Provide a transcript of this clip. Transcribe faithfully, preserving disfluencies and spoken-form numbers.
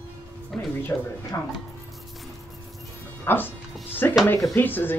Let me reach over the counter. I'm sick of making pizzas and